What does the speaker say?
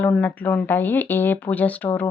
ఉన్నట్లు ఉంటాయి. ఏ పూజ స్టోర్.